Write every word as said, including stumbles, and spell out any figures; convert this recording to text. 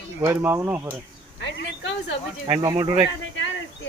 ગોરમાં આવું ન ફરે. એટલે જ કહું છું બીજી. આઈનમાં મોઢું રાખ. ત્યારે જ તે.